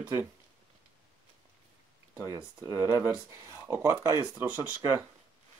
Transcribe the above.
To jest rewers. Okładka jest troszeczkę.